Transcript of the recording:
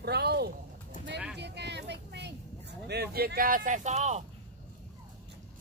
ប្រូ មេជាការបីក្មេង មេជាការសេះស។